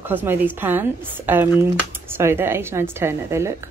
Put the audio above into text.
Cosmo these pants. So they're age 9 to 10. They look